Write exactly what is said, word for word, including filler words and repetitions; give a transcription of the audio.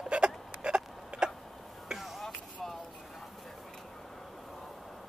No, I follow it. I'm